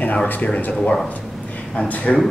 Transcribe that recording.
In our experience of the world. And two,